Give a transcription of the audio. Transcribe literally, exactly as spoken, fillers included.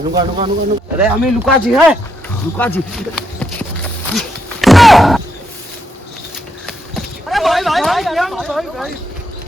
Luka Luka Luka Luka. আরে আমি লুকাছি, হ্যাঁ লুকাছি। আরে ভাই ভাই ভাই ভাই ভাই।